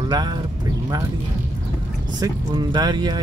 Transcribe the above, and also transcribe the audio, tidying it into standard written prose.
Primaria, secundaria.